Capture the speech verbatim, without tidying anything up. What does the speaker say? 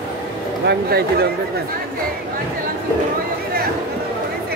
Bang, minta isi dompetnya.